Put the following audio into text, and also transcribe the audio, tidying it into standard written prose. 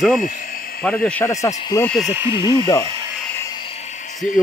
Usamos para deixar essas plantas aqui lindas. Eu